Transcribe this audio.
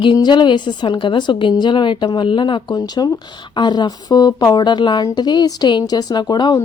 గింజలు వేసేసాను కదా, సో గింజలు వేయటం వల్ల నాకు కొంచెం ఆ రఫ్ పౌడర్ లాంటిది స్టెయిన్ చేసినా కూడా.